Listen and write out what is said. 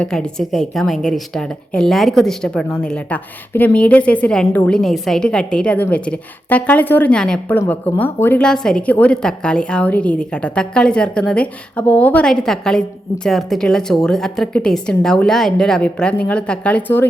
കടിച്ച് കഴിക്കാൻ ഭയങ്കര ഇഷ്ടമാണ്. എല്ലാവർക്കും അത് ഇഷ്ടപ്പെടണമെന്നില്ല കേട്ടോ. പിന്നെ മീഡിയം സൈസ് 2 ഉള്ളി നൈസായിട്ട് കട്ട് ചെയ്തിട്ട് അതും വെച്ചിട്ട് തക്കാളി ചോറ് ഞാൻ എപ്പോഴും വെക്കുമ്പോൾ ഒരു ഗ്ലാസ് അരിക്ക് ഒരു തക്കാളി, ആ ഒരു രീതി കേട്ടോ തക്കാളി ചേർക്കുന്നത്. അപ്പോൾ ഓവറായിട്ട് തക്കാളി ചേർത്തിട്ടുള്ള ചോറ് അത്രയ്ക്ക് ടേസ്റ്റ് ഉണ്ടാവില്ല എന്റെ ഒരു അഭിപ്രായം. നിങ്ങൾ തക്കാളി ചോറ്